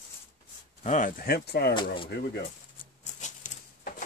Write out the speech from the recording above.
All right, the hemp fire roll. Here we go.